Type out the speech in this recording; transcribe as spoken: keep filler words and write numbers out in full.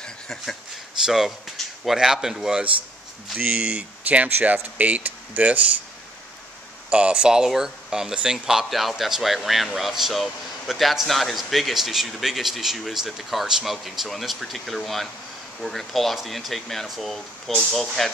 So what happened was the camshaft ate this uh, follower. Um, the thing popped out. That's why it ran rough. So, but that's not his biggest issue. The biggest issue is that the car's smoking. So in this particular one, we're gonna pull off the intake manifold, pull both heads.